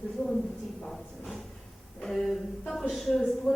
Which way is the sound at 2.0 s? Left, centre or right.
Centre.